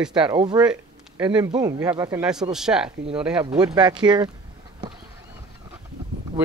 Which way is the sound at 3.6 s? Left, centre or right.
Centre.